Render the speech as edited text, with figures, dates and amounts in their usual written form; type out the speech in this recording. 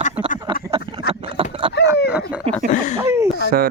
So.